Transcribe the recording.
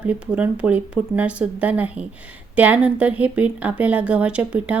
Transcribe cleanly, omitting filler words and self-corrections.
आपली पुरणपोळी फुटणारसुद्धा नाही. त्यानंतर हे पीठ आपल्याला गव्हाच्या पिठा.